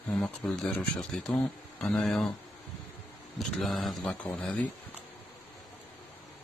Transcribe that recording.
هما قبل دارو شرطيطون، انايا درت لها هاد la colle هذه.